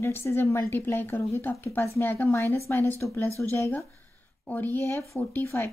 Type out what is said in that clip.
से जब मल्टीप्लाई करोगे तो आपके पास में आएगा माइनस माइनस तो प्लस हो जाएगा, और ये है 45।